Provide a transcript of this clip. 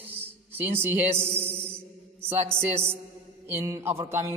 Since she has success in overcoming.